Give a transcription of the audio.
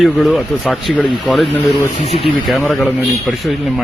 ವಿಡಿಯೋಗಳು ಅಥವಾ ಸಾಕ್ಷಿಗಳು, ಈ ಕಾಲೇಜಿನಲ್ಲಿರುವ ಸಿಸಿಟಿವಿ ಕ್ಯಾಮೆರಾಗಳನ್ನು ನೀವು ಪರಿಶೀಲನೆ.